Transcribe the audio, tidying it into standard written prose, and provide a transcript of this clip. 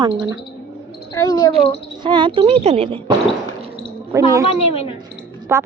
ভাঙবে না। আমি নেবো। হ্যাঁ, তুমিই তো নেবে। কই নিয়ে বাবা নেবে না। পাপা।